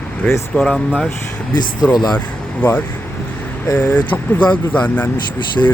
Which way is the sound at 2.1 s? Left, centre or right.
Left.